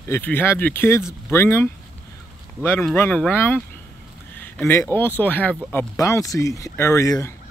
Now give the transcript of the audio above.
If you have your kids, bring them, let them run around. And they also have a bouncy area.